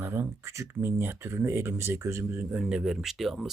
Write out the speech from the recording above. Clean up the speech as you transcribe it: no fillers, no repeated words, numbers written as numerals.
Küçük minyatürünü elimize, gözümüzün önüne vermiş. Devamlı.